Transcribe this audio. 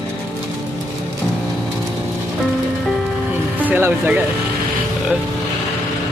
सेलाउँछ क्या।